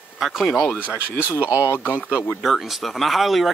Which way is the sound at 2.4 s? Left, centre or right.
Centre.